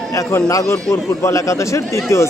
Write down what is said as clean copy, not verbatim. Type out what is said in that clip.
এখন নাগরপুর ফুটবল একাদশের তৃতীয়।